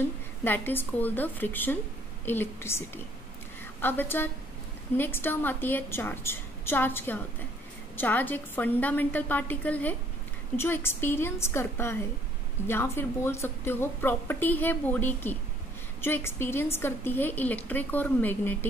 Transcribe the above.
That is called the friction electricity. अब बच्चा next term आती है चार्ज। चार्ज क्या होता है? चार्ज एक फंडामेंटल पार्टिकल है जो एक्सपीरियंस करता है, या फिर बोल सकते हो प्रॉपर्टी है बॉडी की जो एक्सपीरियंस करती है इलेक्ट्रिक और मैग्नेटिक।